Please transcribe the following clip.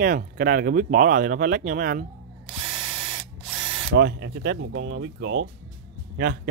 Nha. Cái đây là cái vít bỏ rồi thì nó phải lách nha mấy anh. Rồi em sẽ test một con vít gỗ nha.